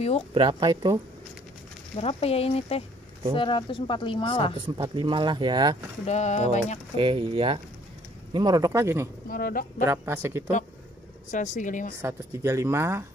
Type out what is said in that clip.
Yuk. Berapa itu? Berapa ya ini teh? Tuh. 145 lah. 145 lah ya. Sudah banyak. Oke, iya. Ini morodok lagi nih. Morodok. Berapa segitu? 135. 135.